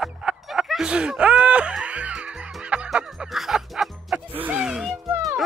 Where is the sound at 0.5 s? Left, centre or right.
Centre; by 2.9 s right.